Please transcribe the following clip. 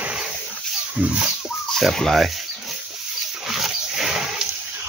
แซ่บหลาย